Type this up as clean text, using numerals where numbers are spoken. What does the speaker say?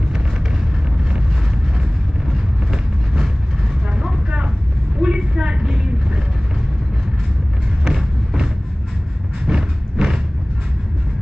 Остановка улица Белинского.